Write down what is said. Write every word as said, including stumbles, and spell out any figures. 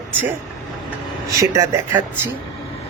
সেটা দেখাচ্ছি।